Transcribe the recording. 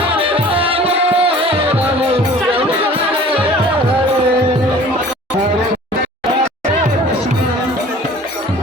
Ram Ram Hare Hare.